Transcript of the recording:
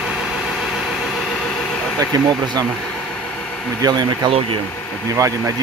Вот таким образом мы делаем экологию в Неваде на.